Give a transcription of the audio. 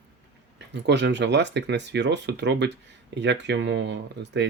Кожен же власник на свій розсуд робить, як йому здається.